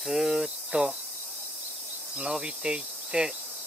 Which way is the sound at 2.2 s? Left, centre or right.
Centre.